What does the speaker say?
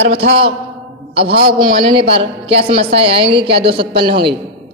सर्वथा अभाव को मानने पर क्या समस्याएं आएंगी, क्या दोष उत्पन्न होंगे।